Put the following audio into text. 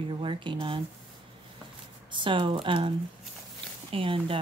You're working on. So,